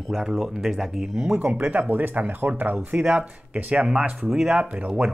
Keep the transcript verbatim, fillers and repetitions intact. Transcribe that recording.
Vincularlo desde aquí. Muy completa, podría estar mejor traducida, que sea más fluida, pero bueno.